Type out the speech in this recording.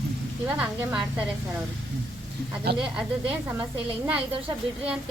ಇವಾಗ ಹಂಗೆ ಮಾಡ್ತಾರೆ ಸರ್ ಅವರು. ಅದ್ರದ್ದೇನು ಸಮಸ್ಯೆ ಇಲ್ಲ. ಇನ್ನೂ 5 ವರ್ಷ ಬಿಡ್ರಿ ಅಂತ.